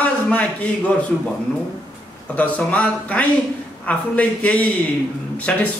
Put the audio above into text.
समाजमा केही गर्छु भन्नु अथवा समाज कहीँ आफूलाई केही।